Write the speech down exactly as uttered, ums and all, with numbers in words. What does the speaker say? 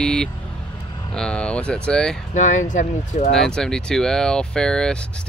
Uh, what's that say? nine seventy-two L. nine seventy-two L, ferrous.